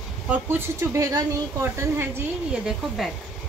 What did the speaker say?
और कुछ चुभेगा नहीं, कॉटन है जी। ये देखो बैक।